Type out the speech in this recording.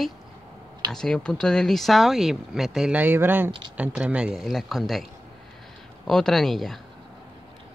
Hacéis un punto deslizado y metéis la hebra entre medias y la escondéis. Otra anilla.